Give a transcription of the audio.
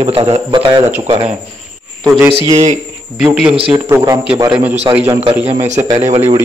बताया जा चुका है। तो JCA beauty associate programme के बारे में जो सारी जानकारी है मैं इससे पहले वाली वीडियो।